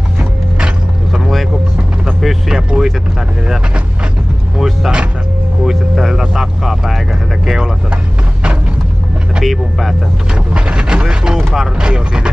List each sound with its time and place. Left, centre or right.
2.2 s speech: centre
4.6 s speech: centre
9.4 s speech: centre
10.3 s speech: centre